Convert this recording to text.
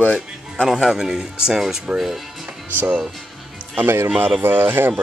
But I don't have any sandwich bread, so I made them out of hamburger.